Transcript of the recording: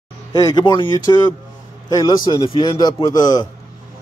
Hey, good morning, YouTube. Hey, listen, if you end up with a